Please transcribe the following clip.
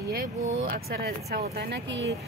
है वो अक्सर ऐसा होता है ना कि।